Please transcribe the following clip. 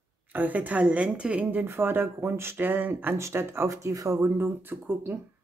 Eure Talente in den Vordergrund stellen, anstatt auf die Verwundung zu gucken.